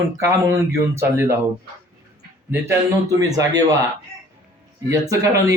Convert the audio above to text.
का म्हणून घेऊन चाललेलो आहोत? नेत्यांनो, तुम्ही जागे व्हा. याचं कारण.